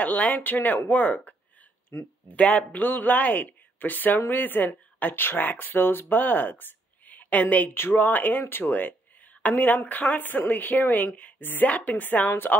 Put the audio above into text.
Lantern at work, that blue light, for some reason, attracts those bugs and they draw into it. I mean, I'm constantly hearing zapping sounds.